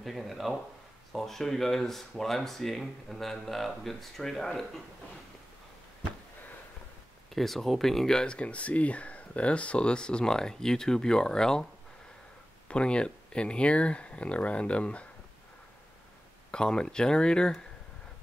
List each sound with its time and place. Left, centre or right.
0.0 s speech: centre
7.3 s speech: centre
12.6 s speech: centre
16.5 s speech: centre